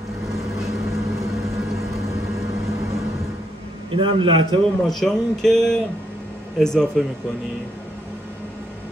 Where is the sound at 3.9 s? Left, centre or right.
Right.